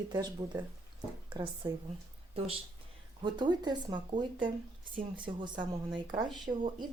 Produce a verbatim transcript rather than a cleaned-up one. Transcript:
Теж буде красиво. Тож, готуйте, смакуйте, всім всього самого найкращого і